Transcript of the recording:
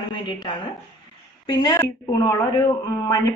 വേണ്ടിയിട്ടാണ്. പിന്നെ ടീസ്പൂണോളം ഒരു മഞ്ഞ.